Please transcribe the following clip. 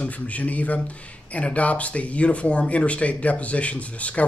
From Geneva and adopts the Uniform Interstate Depositions Discovery.